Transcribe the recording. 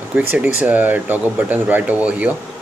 Quick settings toggle button right over here.